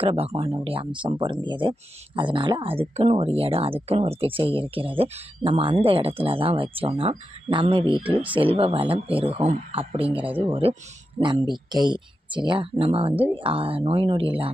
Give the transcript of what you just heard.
பகவானுடைய அம்சம் பொருந்தியது. அதனால் அதுக்குன்னு ஒரு இடம், அதுக்குன்னு ஒரு திசை இருக்கிறது. நம்ம அந்த இடத்துல தான் வச்சோன்னா நம்ம வீட்டில் செல்வ வளம் பெருகும் அப்படிங்கிறது ஒரு நம்பிக்கை. சரியா? நம்ம வந்து நோய் நொடி இல்லாமல்.